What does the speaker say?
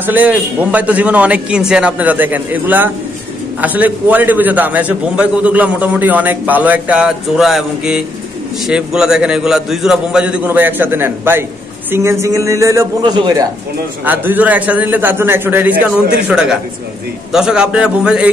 আসলে বোম্বাই তো জীবনে অনেক কিনছেন আপনারা, দেখেন এগুলা আসলে কোয়ালিটি বুঝে দাম। এসে বোম্বাই কবুতরগুলো মোটামুটি অনেক ভালো একটা জোড়া, এবং কি শেপ গুলা দেখেন, এগুলা দুই জোড়া বোম্বাই যদি কোনো ভাই একসাথে নেন, ভাই সিঙ্গেল সিঙ্গেল নিলে হইলো 1500 করে, আর দুই জোড়া একসাথে নিলে তার জন্য 100 টাকা ডিসকাউন্ট, 2900 টাকা। দর্শক আপনারা বোম্বাই।